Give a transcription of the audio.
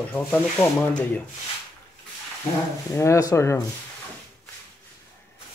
O João tá no comando aí, ó. É, só João.